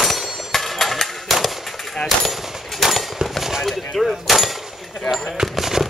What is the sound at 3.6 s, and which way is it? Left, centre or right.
Speech, centre.